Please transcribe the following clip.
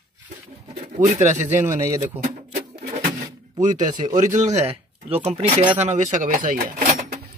पूरी तरह से जेन्युइन है। ये देखो पूरी तरह से ओरिजिनल है, जो कंपनी से आया था ना वैसा का वैसा ही है।